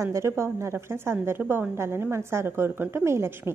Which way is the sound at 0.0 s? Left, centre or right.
Right.